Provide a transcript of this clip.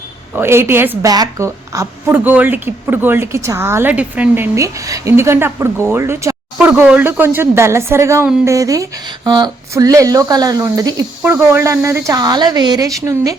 8 years back అప్పుడు గోల్డ్కి ఇప్పుడు గోల్డ్కి చాలా డిఫరెంట్ అండి. ఎందుకంటే అప్పుడు గోల్డ్ కొంచెం దళసరిగా ఉండేది, ఫుల్ ఎల్లో కలర్లో ఉండేది. ఇప్పుడు గోల్డ్ అన్నది చాలా వేరియేషన్ ఉంది.